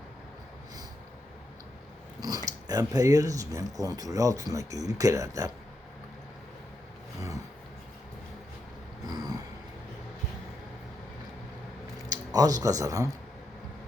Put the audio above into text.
Emperyalizmin kontrolü altındaki ülkelerde az kazanan.